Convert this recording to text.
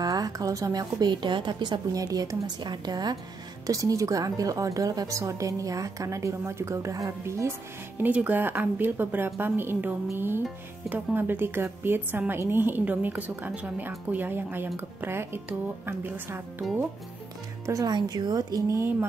Kalau suami aku beda, tapi sabunnya dia itu masih ada. Terus ini juga ambil odol Pepsodent ya, karena di rumah juga udah habis. Ini juga ambil beberapa mie Indomie. Itu aku ngambil 3 bit, sama ini Indomie kesukaan suami aku ya, yang ayam geprek, itu ambil 1. Terus lanjut, ini